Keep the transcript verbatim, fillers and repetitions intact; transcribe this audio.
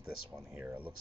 This one here. It looks